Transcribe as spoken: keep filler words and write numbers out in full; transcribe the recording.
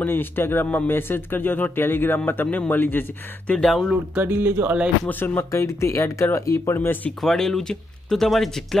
મને ઇન્સ્ટાગ્રામમાં મેસેજ કરજો અથવા ટેલિગ્રામમાં તમને મળી જશે, તે ડાઉનલોડ કરી લેજો. અલાઇટ મોશનમાં કઈ રીતે એડ કરવા એ પણ મેં શીખવાડેલું છે. તો તમારે જેટલા